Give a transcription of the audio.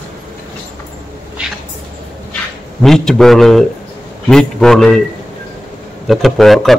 Meat ball, meat ball, ഇതൊക്കെ പോർക്കാ.